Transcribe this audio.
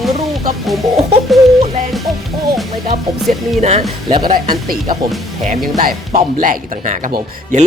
ลูกครับผมโอ้โหแรงโคกๆเลยครับผมเซตนี้นะ แล้วก็ได้ulti ครับผมแถมยังได้ป้อมแรกอีกต่างหากครับผมอย่า